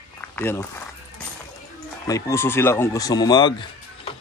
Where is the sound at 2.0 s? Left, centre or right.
Centre.